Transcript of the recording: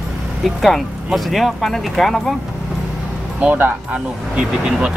Ikan? Maksudnya panen ikan apa? Mau tak anu dibikin.